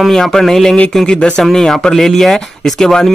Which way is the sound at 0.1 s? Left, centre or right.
Centre.